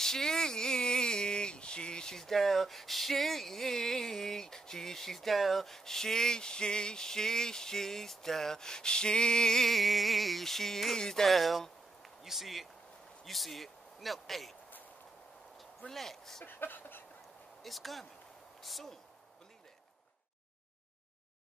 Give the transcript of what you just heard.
She's down. She's down. She's down. She's down. You see it. You see it. No, hey, relax. It's coming soon. Believe that.